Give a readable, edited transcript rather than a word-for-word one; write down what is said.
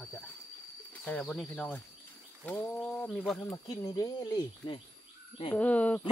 ເຮົາຈະໃສ່ໄວ້ບ່ອນນີ້ພີ່ນ້ອງເອີຍ. ໂອ້ ມີບ່ອນເພິ່ນມາກິນນີ້ເດ້ລີ ນີ້ ນີ້.